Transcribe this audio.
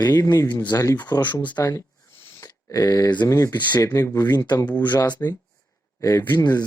Рідний, він взагалі в хорошому стані. Замінив підшипник, бо він там був ужасний. Він